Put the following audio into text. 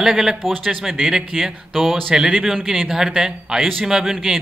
अलग अलग पोस्ट इसमें दे रखी है, तो सैलरी भी उनकी निर्धारित है, आयु सीमा भी उनकी।